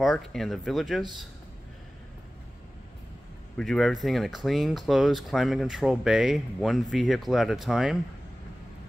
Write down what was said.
Park and the Villages. We do everything in a clean, closed, climate control bay, one vehicle at a time.